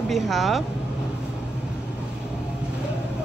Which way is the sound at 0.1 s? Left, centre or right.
Centre.